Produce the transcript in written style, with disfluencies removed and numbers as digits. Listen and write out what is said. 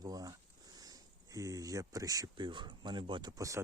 Була. І я перещепив. У мене багато посадок.